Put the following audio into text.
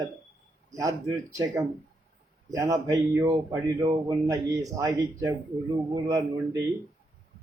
యాదృచ్ఛికం. 80వ పడిలో ఉన్న ఈ సాహిత్య గురువుల నుండి.